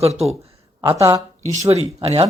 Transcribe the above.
करतो. आता ईश्वरी आणि